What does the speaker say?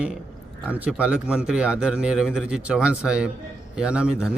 आमचे पालकमंत्री आदरणीय रवींद्रजी चव्हाण साहेब यांना मी धन्यवाद.